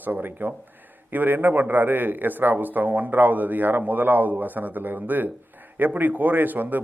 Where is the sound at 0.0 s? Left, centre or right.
Right.